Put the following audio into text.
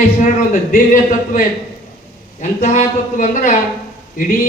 ಒಂದು ದಿವ್ಯ ತತ್ವ ಇತ್ತು. ಎಂತಹ ತತ್ವ ಅಂದ್ರ ಇಡೀ.